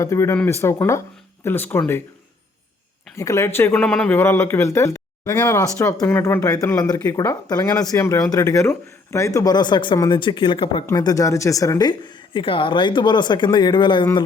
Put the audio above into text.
ప్రతి వీడియోని మిస్ అవ్వకుండా తెలుసుకోండి. ఇక లేట్ చేయకుండా మనం వివరాల్లోకి వెళ్తే, తెలంగాణ రాష్ట్ర వ్యాప్తంగా ఉన్నటువంటి రైతులందరికీ కూడా తెలంగాణ సీఎం రేవంత్ రెడ్డి గారు రైతు భరోసాకు సంబంధించి కీలక ప్రకటన అయితే జారీ చేశారండి. ఇక రైతు భరోసా కింద 7,500.